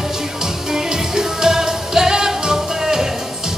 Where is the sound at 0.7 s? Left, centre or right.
Right.